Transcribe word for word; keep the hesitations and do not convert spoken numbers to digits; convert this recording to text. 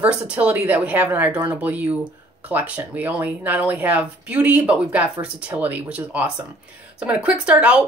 Versatility that we have in our Adornable You collection. We only not only have beauty, but we've got versatility, which is awesome. So I'm gonna quick start out.